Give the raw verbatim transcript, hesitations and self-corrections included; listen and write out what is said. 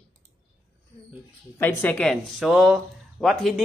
five seconds. So, what he did